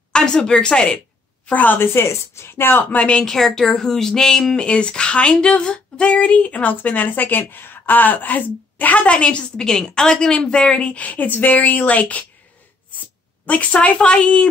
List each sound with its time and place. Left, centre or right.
0.1 s a woman's voice: left
1.5 s a woman's voice: left
1.8 s speech: left
3.3 s speech: centre
4.6 s speech: left
9.0 s a woman's voice: left
9.8 s speech: centre; by 12.3 s left
13.5 s speech: left
13.9 s a woman's voice: left